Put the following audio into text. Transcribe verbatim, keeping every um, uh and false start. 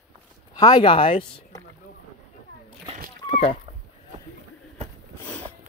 Hi, guys. Okay.